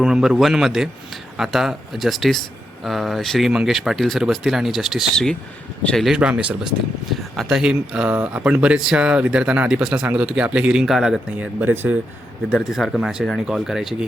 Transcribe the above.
Room number 1मध्ये आता justice Shri Mangesh Patil sir बसतील आणि जस्टिस श्री शैलेश ब्राह्मे सर बसतील. आता हे आपण बरेचशा विद्यार्थ्यांना आधीपासून सांगत होतो की आपल्या हिअरिंग का लागत नाही आहेत. बरेचसे विद्यार्थी सारखं मॅसेज आणि कॉल करायचे की.